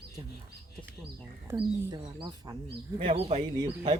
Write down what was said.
จังหวะจักต้นใด ต้นนี้ แต่ว่าเราฝัน แม่ผู้ไปอีหลีไผ